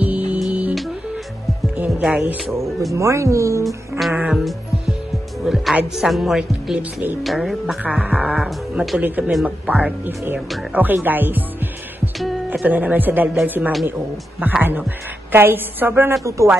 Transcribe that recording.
Ayan guys, so good morning. We'll add some more clips later. Baka matuloy kami mag-park if ever. Okay guys. Ito na naman sa daldal si Mami O. Baka ano. Guys, sobrang natutuwa.